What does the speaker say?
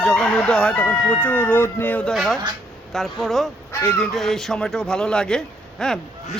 যখন উদয় হয় তখন প্রচুর রোদ নিয়ে উদয় হয়, তারপরও এই দিনটা, এই সময়টাও ভালো লাগে। হ্যাঁ।